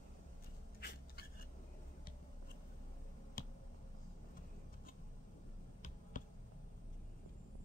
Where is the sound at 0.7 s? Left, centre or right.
Left.